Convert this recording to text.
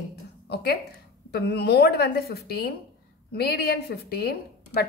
Okay, இப்போ mode வந்து 15, median 15, but.